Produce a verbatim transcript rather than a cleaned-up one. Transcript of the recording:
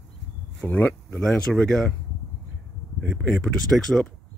From the land survey guy, and he, and he put the stakes up.